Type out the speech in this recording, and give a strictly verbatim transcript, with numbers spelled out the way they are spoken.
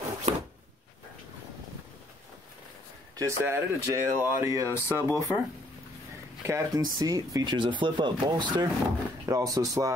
Just added a J L Audio subwoofer. Captain's seat features a flip-up bolster. It also slides.